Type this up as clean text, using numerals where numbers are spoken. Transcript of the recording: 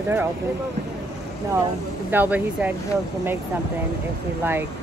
They're open. No, but he said he'll make something if we like.